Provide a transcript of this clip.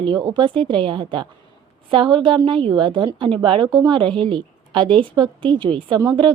ઉપસ્થિત રહ્યા હતા. સાહોલ ગામના યુવાધન અને બાળકોમાં રહેલી આ દેશભક્તિ જોઈ સમગ્ર